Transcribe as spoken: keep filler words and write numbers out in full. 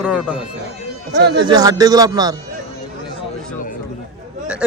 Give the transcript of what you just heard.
বড়টা। আচ্ছা, এই যে হাড্ডিগুলো আপনার?